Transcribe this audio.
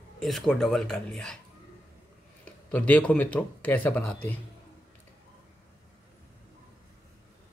इसको डबल कर लिया है। तो देखो मित्रों कैसे बनाते हैं।